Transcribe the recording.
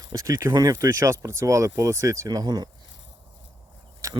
Оскільки вони в той час працювали по лисиці на гону.